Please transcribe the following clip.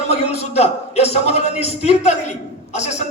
घेऊन सुद्धा या समाजाला त्यांनी स्थिरता दिली. असे संत.